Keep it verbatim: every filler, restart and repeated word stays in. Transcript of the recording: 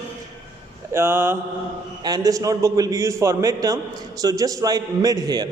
Uh, and this notebook will be used for midterm. So just write mid here.